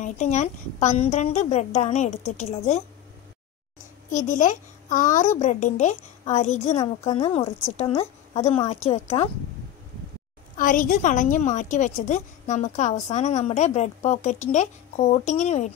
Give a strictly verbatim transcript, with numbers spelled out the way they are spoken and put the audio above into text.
ആയിട്ട് ഞാൻ പന്ത്രണ്ട് ബ്രെഡാണ് എടുത്തിട്ടുള്ളത്. ഇതിലെ ആറ് ബ്രെഡിന്റെ അരിക് നമുക്കൊന്ന് മുറിച്ചിട്ടൊന്ന് അത് മാറ്റി വെക്കാം. അരിക് കളഞ്ഞ് മാറ്റി വെച്ചത് നമുക്ക് അവസാനം നമ്മുടെ ബ്രെഡ് പോക്കറ്റിന്റെ കോട്ടിങ്ങിന് വേണ്ടി.